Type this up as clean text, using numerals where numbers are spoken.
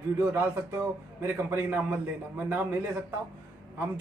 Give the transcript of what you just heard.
Video डाल सकते हो, मेरे कंपनी का नाम मत लेना, मैं नाम नहीं ले सकता हूँ। हम।